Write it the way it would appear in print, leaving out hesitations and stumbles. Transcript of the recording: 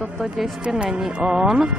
Toto dějiště není on.